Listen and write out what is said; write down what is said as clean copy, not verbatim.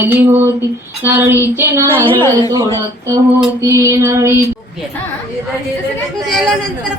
होती, नारळीचे नारळ तोडत होती, नारळी. गेल्यानंतर.